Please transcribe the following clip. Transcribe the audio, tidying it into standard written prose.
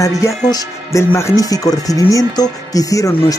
Maravillados del magnífico recibimiento que hicieron.